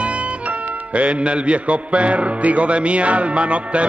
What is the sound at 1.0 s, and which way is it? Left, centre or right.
Music, right.